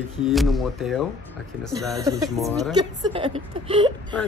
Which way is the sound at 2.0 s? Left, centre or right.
Centre.